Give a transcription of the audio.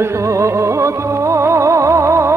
서도.